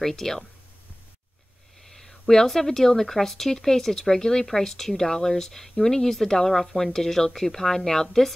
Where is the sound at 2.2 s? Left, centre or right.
Centre.